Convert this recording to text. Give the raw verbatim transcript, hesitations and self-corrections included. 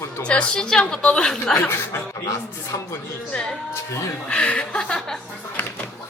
제가 쉬지 않고 떠들었나요? Last 삼 분이 네. 제일.